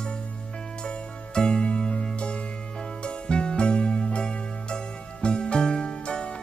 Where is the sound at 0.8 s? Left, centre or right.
Left.